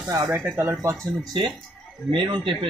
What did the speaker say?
আরো একটা কালার পাচ্ছেন হচ্ছে মেরুন টাইপের।